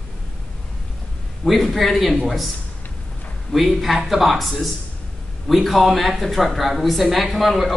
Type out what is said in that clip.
We prepare the invoice. We pack the boxes. We call Mac the truck driver. We say, Mac, come on.